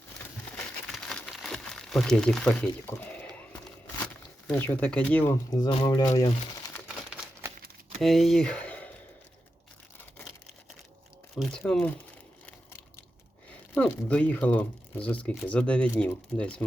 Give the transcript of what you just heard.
Пакетик в пакетику. Значить, таке діло, замовляв я їх у цьому. Ну, доїхало за скільки? За 9 днів. Десь.